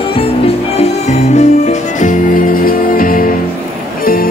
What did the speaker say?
(no speech)